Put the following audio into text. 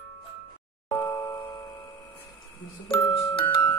(no speech)